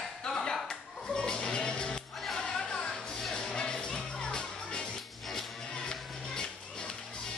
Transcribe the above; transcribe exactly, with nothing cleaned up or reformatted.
Tamam. Ya. Hadi hadi hadi.